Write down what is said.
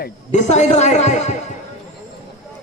Decide right.